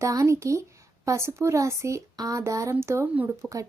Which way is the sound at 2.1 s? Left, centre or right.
Right.